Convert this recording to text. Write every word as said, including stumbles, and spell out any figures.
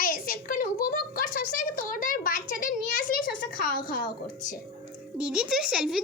এসে একটুখানি উপভোগ কর। সবসময় তোদের বাচ্চাদের নিয়ে আসলেই সবসময় খাওয়া খাওয়া করছে। দিদি, তুই সেলফি।